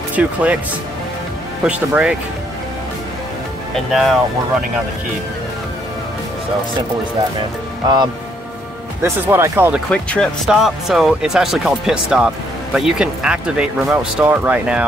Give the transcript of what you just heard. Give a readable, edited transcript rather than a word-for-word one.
Two clicks, push the brake, and now we're running on the key. So simple as that, man. This is what I call the QuikTrip stop. So it's actually called pit stop, but you can activate remote start right now.